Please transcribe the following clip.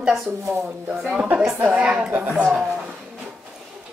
Sul mondo, no? Questo è anche un po'.